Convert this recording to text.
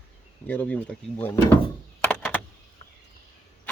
Nie robimy takich błędów.